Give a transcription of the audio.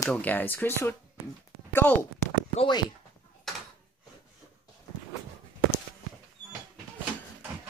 Go, guys. Crystal, go! Go away!